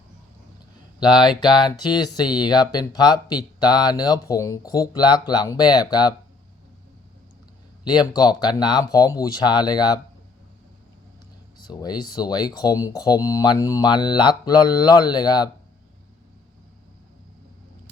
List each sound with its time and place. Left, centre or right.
1.0 s speech: centre
7.9 s speech: centre
11.6 s speech: centre